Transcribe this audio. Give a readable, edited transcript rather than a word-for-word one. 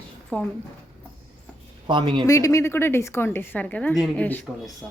Farming. Farming. వీటి మీద కూడా డిస్కౌంట్ ఇస్తారు కదా? దీనికి డిస్కౌంట్ ఇస్తాం.